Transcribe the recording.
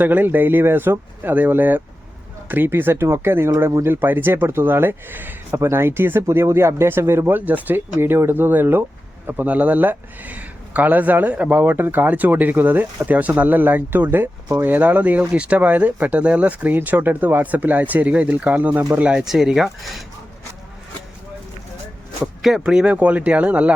Daily വേസും അതേപോലെ 3 piece സെറ്റും ഒക്കെ നിങ്ങളുടെ മുന്നിൽ പരിചയപ്പെടുത്തുന്നതാണ്. അപ്പോൾ നൈറ്റീസ് പുതിയ പുതിയ അപ്ഡേഷൻ വരുമ്പോൾ ജസ്റ്റ് വീഡിയോ ഇടുന്നതേ ഉള്ളൂ. അപ്പോൾ നല്ല നല്ല കളേഴ്സാണ് ബാബുട്ടൻ കാണിച്ചു കൊണ്ടിരിക്കുന്നത്. അത്യാവശ്യം നല്ല ലെങ്ത്തും ഉണ്ട്. അപ്പോൾ ഏതാണോ നിങ്ങൾക്ക് ഇഷ്ടമായത് പെട്ടെന്ന് തന്നെ സ്ക്രീൻഷോട്ട് എടുത്ത് വാട്സപ്പിൽ അയച്ചു തരിക. ഇതിൽ കാണുന്ന നമ്പറിൽ അയച്ചു തരിക. ഒക്കെ പ്രീമിയം ക്വാളിറ്റിയാണ്. നല്ല.